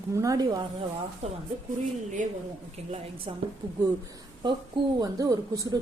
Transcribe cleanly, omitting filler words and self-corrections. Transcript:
முன்னாடி வர்ற வார்த்தை வந்து குறியிலே வரும். ஓகேங்களா? எக்ஸாம்பிள் புகு. இப்போ கூ வந்து ஒரு குசுடு.